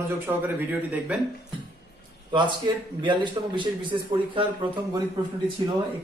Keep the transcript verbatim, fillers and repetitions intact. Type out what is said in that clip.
মনোযোগ সহকারে ভিডিওটি দেখবেন। তো আজকের বিয়াল্লিশতম বিশেষ বিশেষ পরীক্ষার প্রথম গণিত প্রশ্নটি ছিল।